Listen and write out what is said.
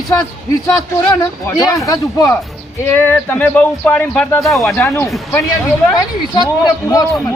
વિશ્વાસ તો રહ્યો ને એ અંકજ ઉપર. એ તમે બહુ ઉપાડીને ફરતા હતા વાઢાનું. પણ યાર, બીજું કઈ નહીં, વિશ્વાસ પૂરેપૂરો હતો મને.